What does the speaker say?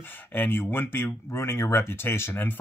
and you wouldn't be ruining your reputation. And